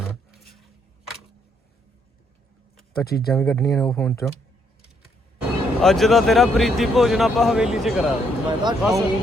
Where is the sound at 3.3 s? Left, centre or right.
Centre.